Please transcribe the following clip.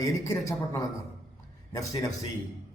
എനിക്ക് രക്ഷപ്പെടണമെന്നാണ്. നഫ്സി നഫ്സി.